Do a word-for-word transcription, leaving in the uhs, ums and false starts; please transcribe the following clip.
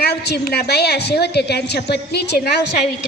नाव चिमणाबाई असे होते. त्यांच्या पत्नीचे नाव सावित्री.